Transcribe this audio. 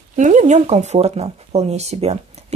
Но мне в нем комфортно, вполне себе.